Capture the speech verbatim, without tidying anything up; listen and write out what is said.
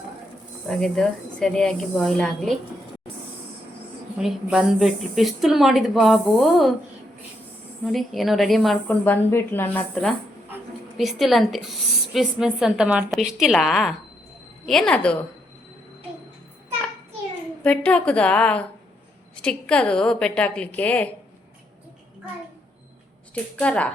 ಇವಾಗ ಇದು ಸರಿಯಾಗಿ ಬಾಯ್ಲ್ ಆಗಲಿ. ನೋಡಿ, ಬಂದ್ಬಿಟ್ಲು. ಪಿಸ್ತೂಲ್ ಮಾಡಿದ್ ಬಾಬು. ನೋಡಿ, ಏನೋ ರೆಡಿ ಮಾಡ್ಕೊಂಡು ಬಂದ್ಬಿಟ್ಲು ನನ್ನ ಹತ್ರ. ಪಿಸ್ತಿಲಂತೆ, ಪಿಸ್ ಮಿಸ್ ಅಂತ ಮಾಡ್ತಾ. ಪಿಸ್ತಿಲಾ? ಏನದು? ಪೆಟ್ಟು ಹಾಕುದಾ? ಸ್ಟಿಕ್ ಅದು ಪೆಟ್ಟು ಹಾಕ್ಲಿಕ್ಕೆ ಸ್ಟಿಕ್ಕರಾ?